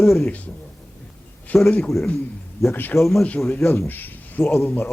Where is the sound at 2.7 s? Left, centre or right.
Left.